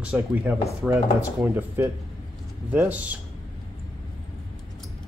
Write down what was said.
Looks like we have a thread that's going to fit this.